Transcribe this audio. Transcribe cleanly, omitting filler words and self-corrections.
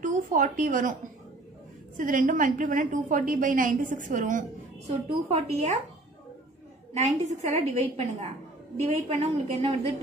240 வரும். ஸோ இது ரெண்டும் மல்டிப்ளை பண்ணால் 240 by 96 வரும். ஸோ 240-ஐ 96 எல்லாம் டிவைட் பண்ணுங்கள். டிவைட் பண்ணால் உங்களுக்கு என்ன வருது?